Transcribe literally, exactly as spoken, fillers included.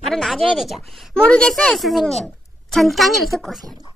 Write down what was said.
바로 놔줘야 되죠. 모르겠어요, 선생님. 전 강의를 듣고 오세요.